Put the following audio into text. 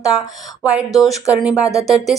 वाईट दोष, करणी बाधा तर ते.